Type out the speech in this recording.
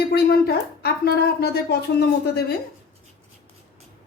পরিমাণটা আপনারা আপনাদের পছন্দ মতো দেবেন।